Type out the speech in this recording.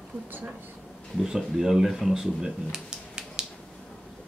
Both sides. Both sides, the other left one also bad. Yeah.